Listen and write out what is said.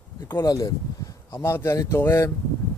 מכל הלב. אמרתי, אני תורם.